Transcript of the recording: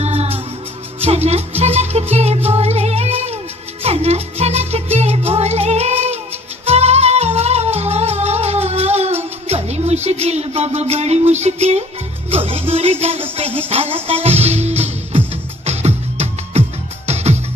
छनक छनक के बोले, छनक छनक के बोले, बड़ी मुश्किल बाबा बड़ी मुश्किल, गोरे गोरे गाल पे है काला काला तिल।